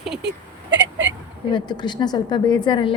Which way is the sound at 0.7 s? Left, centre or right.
Right.